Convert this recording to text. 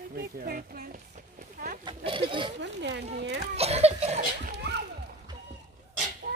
Come here, Kiara. Huh? Look, there's a swim down here.